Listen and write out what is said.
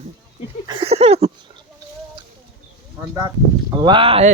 વાહ.